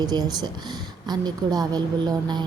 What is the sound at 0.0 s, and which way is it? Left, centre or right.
A woman's voice, centre.